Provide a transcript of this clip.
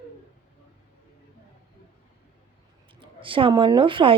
সামান্য ফ্রাই।